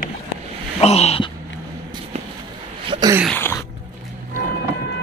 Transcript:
啊。